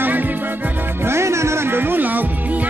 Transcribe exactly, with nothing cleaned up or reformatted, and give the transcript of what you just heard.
Na onye na-anara ndo n'ụlọ ọgwụ.